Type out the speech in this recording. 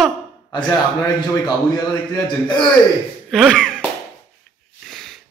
আচ্ছা, আপনারা কি সবাই কাবুলিওয়ালা দেখতে যাচ্ছেন?